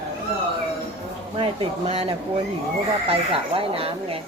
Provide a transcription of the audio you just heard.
ไม่ติดมาน่ะกลัวหิวเพราะว่าไปสระว่ายน้ำไง